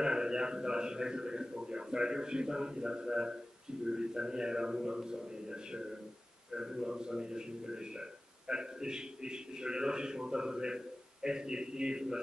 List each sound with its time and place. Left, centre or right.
0.0 s a man's voice: centre